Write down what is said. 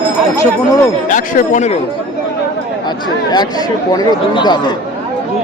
115। 115। আচ্ছা, 115, দুই দাঁত।